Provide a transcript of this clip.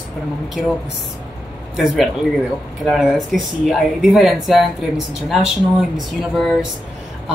Pero no me quiero, pues, desviar del video, porque la verdad es que sí hay diferencia entre Miss International y Miss Universe.